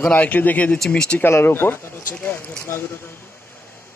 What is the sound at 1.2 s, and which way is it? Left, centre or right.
Speech, left.